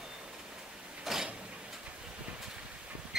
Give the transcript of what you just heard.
(no speech)